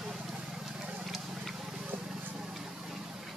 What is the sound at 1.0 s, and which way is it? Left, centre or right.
Vehicle, centre.